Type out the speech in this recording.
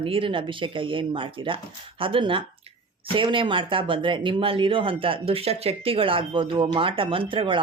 ನೀರಿನ ಅಭಿಷೇಕ ಏನು ಮಾಡ್ತೀರಾ ಅದನ್ನು ಸೇವನೆ ಮಾಡ್ತಾ ಬಂದರೆ ನಿಮ್ಮಲ್ಲಿರೋ ಅಂಥ ದುಷ್ಟ ಶಕ್ತಿಗಳಾಗ್ಬೋದು, ಮಾಟ ಮಂತ್ರಗಳು.